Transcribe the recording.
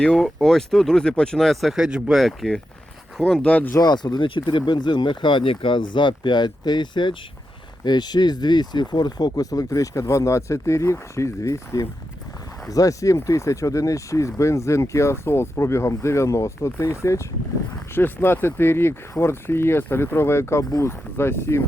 І ось тут, друзі, починаються хетчбеки. Honda Jazz 1,4 бензин, механіка за 5 тисяч. 6200 Ford Focus електричка, 12 рік, 6200. За 7 тисяч 1,6 бензин Kia Soul з пробігом 90 тисяч. 16 рік Ford Fiesta, літровий EcoBoost за 7.